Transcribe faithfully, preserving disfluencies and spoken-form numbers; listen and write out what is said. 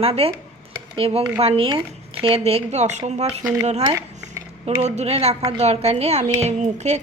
বানাবে এবং বানিয়ে খেয়ে দেখবে, অসম্ভব সুন্দর হয়। রোদ্দুরে রাখার দরকার নেই। আমি মুখে।